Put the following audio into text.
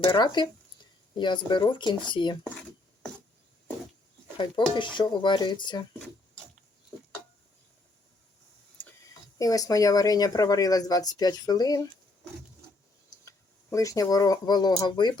Збирати я зберу в кінці. Хай поки що уварюється. І ось моє варення проварилось 25 хвилин. Лишня волога випала.